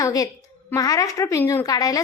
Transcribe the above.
घेत महाराष्ट्र पिंजून काढायला.